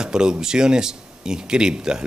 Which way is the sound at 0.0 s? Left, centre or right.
Centre.